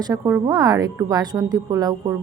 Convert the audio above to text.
করব আর একটু বাসন্তী পোলাও করব।